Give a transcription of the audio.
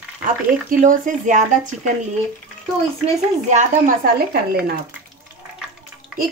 आप 1 किलो से ज़्यादा चिकन लिए तो इसमें से ज़्यादा मसाले कर लेना आप। एक।